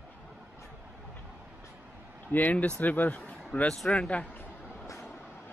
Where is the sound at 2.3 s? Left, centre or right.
Left.